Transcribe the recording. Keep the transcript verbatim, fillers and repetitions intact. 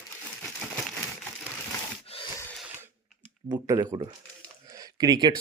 বুটটা দেখুন, ক্রিকেট।